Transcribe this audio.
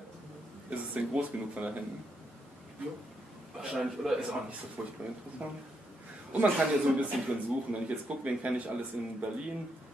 Ist es denn groß genug von da hinten? Ja. Wahrscheinlich, oder? Ist auch nicht so furchtbar interessant. Und man kann hier so ein bisschen drin suchen. Wenn ich jetzt gucke, wen kenne ich alles in Berlin.